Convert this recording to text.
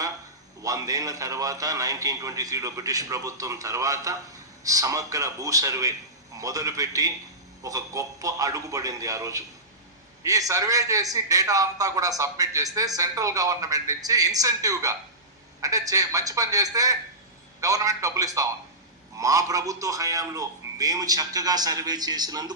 వందేళ్ల తర్వాత 1923లో బ్రిటిష్ ప్రభుత్వం తర్వాత సమగ్ర భూ సర్వే మొదలుపెట్టి ఒక గొప్ప అడుగుపడింది ఆ రోజు. ఈ సర్వే చేసి డేటా అంతా కూడా సబ్మిట్ చేస్తే సెంట్రల్ గవర్నమెంట్ నుంచి ఇన్సెంటివ్ గా, అంటే మంచి పని చేస్తే గవర్నమెంట్ డబ్బులు ఇస్తా ఉంది. మా ప్రభుత్వ హయాంలో మేము చక్కగా సర్వే చేసినందుకు.